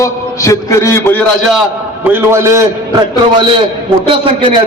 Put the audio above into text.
शेतकरी, बळीराजा, बैलवाले, ट्रॅक्टरवाले मोठ्या संख्येने.